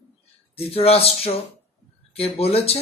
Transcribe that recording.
ধৃতরাষ্ট্রকে বলেছেন।